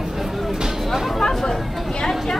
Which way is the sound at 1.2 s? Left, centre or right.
Centre.